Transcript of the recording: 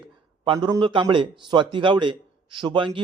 Pandurang Kamble, Swati Gawade, Shubhangi.